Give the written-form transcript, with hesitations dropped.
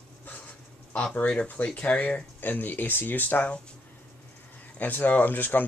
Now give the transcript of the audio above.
operator plate carrier in the ACU style. And so I'm just going to